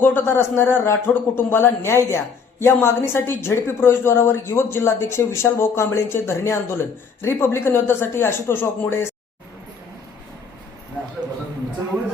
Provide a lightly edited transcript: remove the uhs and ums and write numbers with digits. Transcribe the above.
पुरवठादार असणाऱ्या राठोड कुटुंबाला न्याय द्या या मागणीसाठी झेडपी प्रवेशद्वारावर युवक जिल्हाध्यक्ष विशाल भाऊ कांबळे यांचे धरणे आंदोलन. रिपब्लिकन योद्धासाठी आशुतोष वाघमोडे.